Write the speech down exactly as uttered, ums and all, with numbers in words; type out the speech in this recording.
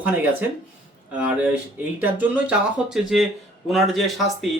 ওখানে গেছেন। আর এইটার জন্যই চাওয়া হচ্ছে যে ওনার যে শাস্তি।